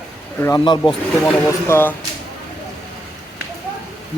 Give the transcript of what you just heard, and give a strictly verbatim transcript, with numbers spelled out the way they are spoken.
রান্নার বর্তমান অবস্থা।